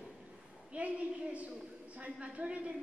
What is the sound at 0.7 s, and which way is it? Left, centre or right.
A woman's voice, right.